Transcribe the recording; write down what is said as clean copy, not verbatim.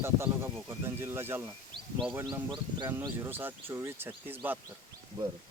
तालुका भोकरदन, जिल्हा Jalna. Mobile number 9307243672. बरं.